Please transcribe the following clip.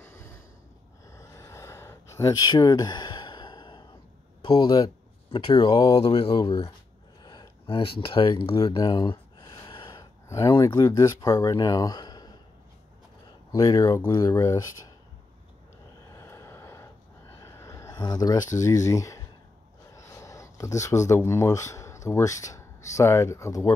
So that should pull that material all the way over nice and tight and glue it down. I only glued this part right now. Later I'll glue the rest. The rest is easy. But this was the worst side of the warp.